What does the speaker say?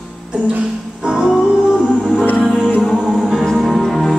And on my own.